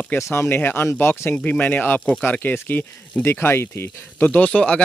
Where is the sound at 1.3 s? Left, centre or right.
Left.